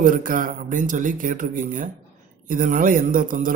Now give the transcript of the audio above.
இருக்கா அப்படின்னு சொல்லி கேட்டிருக்கீங்க. இதனால் எந்த தொந்தரவும்.